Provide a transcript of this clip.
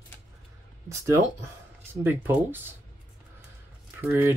But still, some big pulls. Pretty